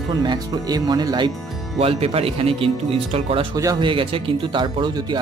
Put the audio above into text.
Max Pro M1-এর live wallpaper এখানে কিন্তু install করা সোজা হয়ে গেছে। কিন্তু তারপরেও যদি